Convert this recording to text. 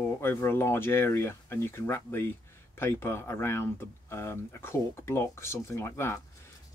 Over a large area, and you can wrap the paper around a cork block, something like that.